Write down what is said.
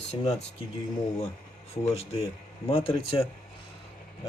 17-дюймова Full HD матриця.